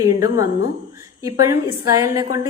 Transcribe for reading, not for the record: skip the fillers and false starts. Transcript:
വീണ്ടും വന്നു. ഇപ്പോഴും ഇസ്രായേലിനെ കൊണ്ട്